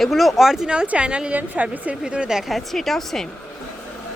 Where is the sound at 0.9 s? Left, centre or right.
Right.